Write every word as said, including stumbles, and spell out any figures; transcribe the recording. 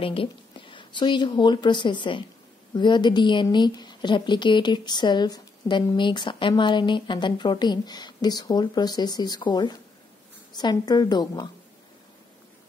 पढ़ेंगे। सो ये जो whole process है where the D N A replicate itself, then makes m R N A and then protein, this whole process is called central dogma.